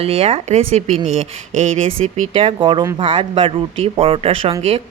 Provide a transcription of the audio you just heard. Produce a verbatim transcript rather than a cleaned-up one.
কালিয়া recipe নিয়ে। এই রেসিপিটা গরম ভাত বা রুটি পরোটার সঙ্গে।